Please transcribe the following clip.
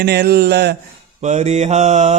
ನೆಲ್ಲ ಪರಿಹಾರ.